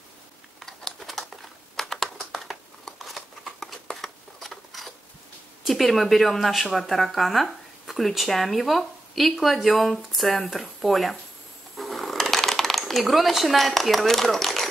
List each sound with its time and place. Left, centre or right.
0.6 s crumpling: centre
5.7 s a woman's voice: centre
11.7 s sewing machine: centre